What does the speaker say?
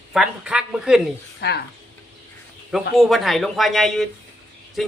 ฝันคักเมื่อคืนนี่ ค่ะ หลวงปู่เพิ่นให้หลวงพ่อใหญ่อยู่สิง